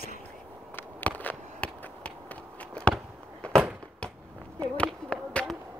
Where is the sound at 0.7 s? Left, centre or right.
Left.